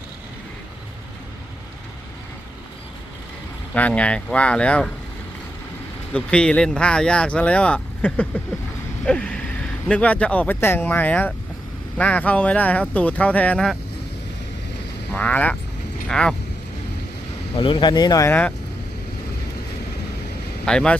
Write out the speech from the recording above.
นั่นไงว่าแล้ว ลูกพี่เล่นท่ายากซะแล้วอ่ะ นึกว่าจะออกไปแต่งใหม่ฮะ หน้าเข้าไม่ได้ครับ ตูดเข้าแทนนะฮะ มาแล้ว เอา มาลุ้นคันนี้หน่อยนะฮะ ไถมา